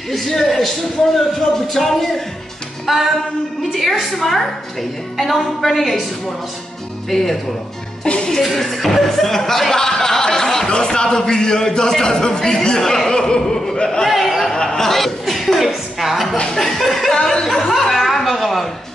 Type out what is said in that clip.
Is een stuk van Groot-Brittannië? Niet de eerste, maar... Tweede. En dan wanneer Jezus geboren was. Tweede Wereldoorlog. Dat staat op video, dat staat op video. Nee. Ik schaam me. Ik schaam me gewoon.